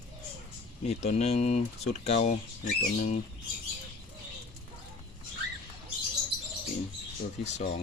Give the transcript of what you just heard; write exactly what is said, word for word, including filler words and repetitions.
นี่ตัวหนึ่งสุดเก่านี่ตัวหนึ่ง นี่ตัวที่สอง